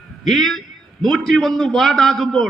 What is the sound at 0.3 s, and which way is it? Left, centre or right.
A man's voice, centre.